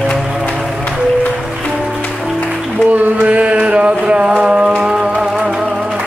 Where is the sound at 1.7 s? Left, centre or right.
Centre.